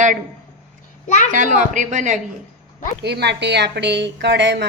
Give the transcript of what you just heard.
લાડુ. ચાલો આપણે બનાવીએ. એ માટે આપણે કઢાઈમાં.